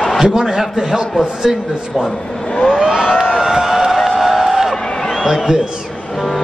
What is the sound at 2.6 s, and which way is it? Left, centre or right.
Vehicle, right.